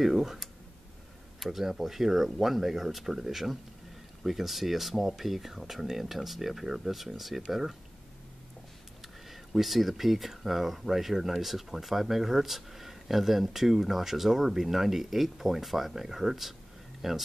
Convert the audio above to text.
For example, here at 1 megahertz per division, we can see a small peak. I'll turn the intensity up here a bit so we can see it better. We see the peak right here at 96.5 megahertz, and then two notches over would be 98.5 megahertz, and